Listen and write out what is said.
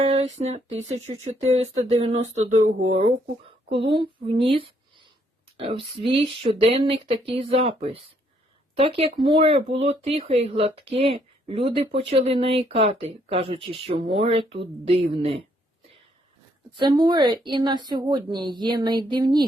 Вересня 1492 року Колумб вніс в свій щоденник такий запис. Так як море було тихе і гладке, люди почали нарікати, кажучи, що море тут дивне. Це море і на сьогодні є найдивнішим.